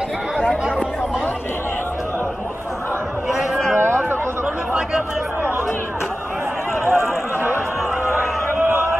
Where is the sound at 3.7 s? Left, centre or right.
Right.